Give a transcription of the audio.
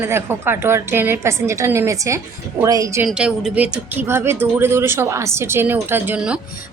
দেখো কাটোয়ার ট্রেনের প্যাসেঞ্জারটা নেমেছে, ওরা এই ট্রেনটায় উঠবে। তো কীভাবে দৌড়ে দৌড়ে সব আসছে ট্রেনে ওঠার জন্য।